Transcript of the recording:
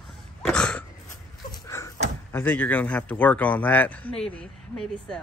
I think you're gonna have to work on that. Maybe, maybe so.